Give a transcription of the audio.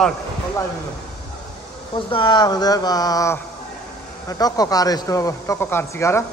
खोज्दा खोज्दा बा टक्क कार यस्तो, अब टक्क कार सिकाएर।